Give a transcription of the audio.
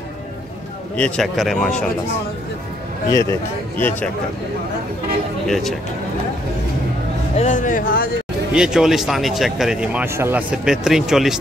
ये चेक करें माशाल्लाह, ये देखिए, ये चेक करें, ये चेक, ये चोलिस्तानी चेक करें जी माशाल्लाह से बेहतरीन।